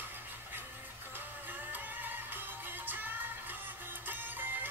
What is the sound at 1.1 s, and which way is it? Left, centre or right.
Music, right.